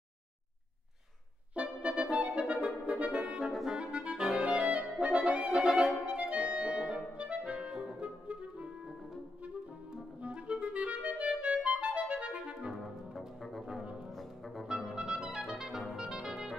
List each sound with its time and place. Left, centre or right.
1.5 s music: right
3.7 s clarinet: right
5.0 s music: right
6.0 s clarinet: right
7.7 s music: centre
8.0 s clarinet: right
10.2 s clarinet: right
12.8 s music: centre
14.9 s clarinet: centre
16.0 s music: centre